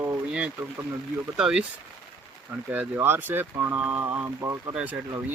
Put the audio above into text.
અહીંયા તો હું તમને બીજો બતાવીશ, કારણ કે હજી વાર છે, પણ બળ કરે છે એટલે.